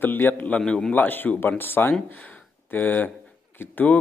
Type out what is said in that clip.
Teliat lane umla shu ban san te kitu.